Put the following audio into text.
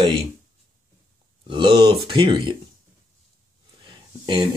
Love, period. And